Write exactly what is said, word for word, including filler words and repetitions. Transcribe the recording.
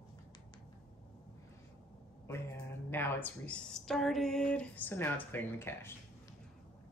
And now it's restarted. So now it's clearing the cache.